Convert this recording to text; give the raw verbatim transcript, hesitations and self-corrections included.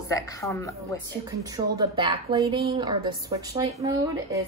That come with to control the backlighting or the switch light mode is.